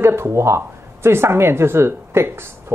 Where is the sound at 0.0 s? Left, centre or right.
Right.